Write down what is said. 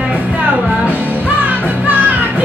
Next hour.